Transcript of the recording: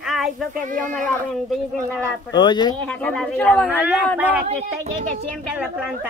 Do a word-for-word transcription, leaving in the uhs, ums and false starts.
Ay, porque Dios me la bendiga y me la proteja Oye. cada día más para que usted llegue siempre a la planta.